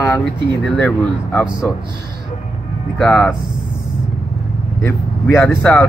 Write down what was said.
Within the levels of such, because if we are the salt.